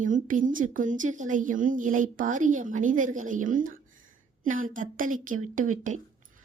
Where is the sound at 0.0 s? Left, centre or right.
Right.